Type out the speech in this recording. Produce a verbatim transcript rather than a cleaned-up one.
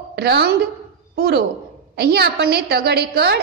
રંગ પૂરો. અહીંયા આપણને તગડ એકડ.